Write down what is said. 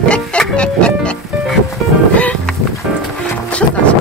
ちょっと。